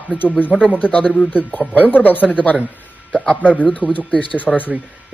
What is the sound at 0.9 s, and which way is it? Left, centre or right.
Speech, left.